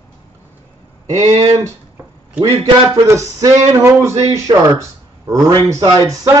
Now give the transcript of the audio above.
And we've got for the San Jose Sharks, ringside sign.